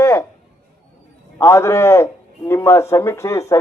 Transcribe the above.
ಆದ್ರೆ ನಿಮ್ಮ ಸಮೀಕ್ಷೆ ಸರಿ.